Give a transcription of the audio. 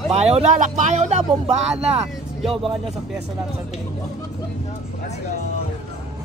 Bayaw na, lakbayaw na, bombahan na. Yo, abangan nyo sa piyesta ng Santo Niño. Let's go.